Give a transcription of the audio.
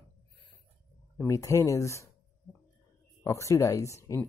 Methane is oxidized in